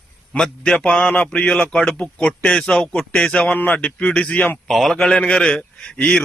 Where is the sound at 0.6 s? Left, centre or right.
Left.